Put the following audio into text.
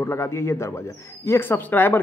लगा दिया, ये दरवाज़ा। ये एक सब्सक्राइबर।